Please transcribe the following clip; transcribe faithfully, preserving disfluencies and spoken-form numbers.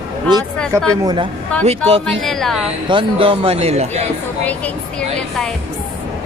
Wait, Sa Kape muna. Tondo, Wait, coffee. Manila. Tondo, Manila. Yeah, so breaking stereotypes.